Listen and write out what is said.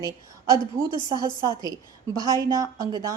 અદ્ભુત સાહસ સાથે ભાઈના અંગદાન.